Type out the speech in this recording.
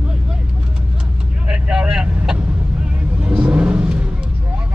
Go around.